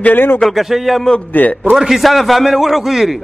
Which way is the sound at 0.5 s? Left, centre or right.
Centre.